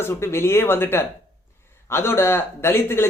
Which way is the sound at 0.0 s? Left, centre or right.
Left.